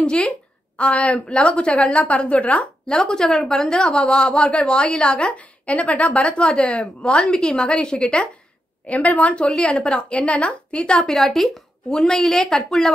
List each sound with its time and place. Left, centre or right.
0.0 s a woman's voice: centre
2.9 s a woman's voice: centre
8.8 s a woman's voice: left
9.5 s a woman's voice: centre
11.1 s a woman's voice: centre